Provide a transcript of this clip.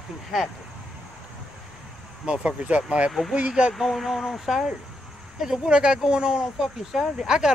Happen. Motherfuckers up my, well, what you got going on on Saturday? I said, what I got going on on fucking Saturday? I got